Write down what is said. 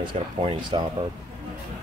He's got a pointy stopper.